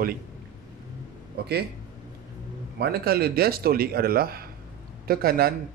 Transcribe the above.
Okey. Manakala diastolik adalah tekanan.